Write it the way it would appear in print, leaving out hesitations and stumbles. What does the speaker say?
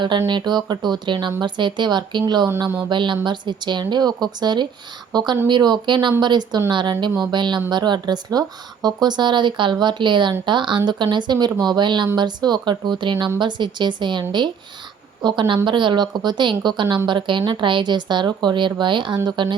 Alternative ఒక 2-3 numbers అయితే వర్కింగ్లో ఉన్న మొబైల్ నెంబర్స్ ఇచ్చేయండి. ఒక్కొక్కసారి మీరు ఒకే నెంబర్ ఇస్తున్నారండి మొబైల్ నెంబరు అడ్రస్లో, ఒక్కోసారి అది కలవట్లేదంట. అందుకనేసి మీరు మొబైల్ నెంబర్స్ ఒక 2-3 నంబర్స్ ఇచ్చేసేయండి. ఒక నంబర్ కలవకపోతే ఇంకొక నంబర్కైనా ట్రై చేస్తారు కొరియర్ బాయ్. అందుకనే.